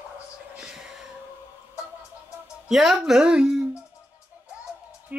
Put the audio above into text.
やばい。